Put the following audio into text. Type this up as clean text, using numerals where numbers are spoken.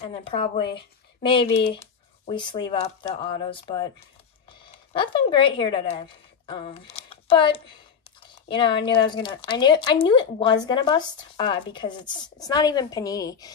And then probably, maybe we sleeve up the autos, but nothing great here today. But, you know, I knew that was gonna, I knew it was gonna bust, because it's not even Panini.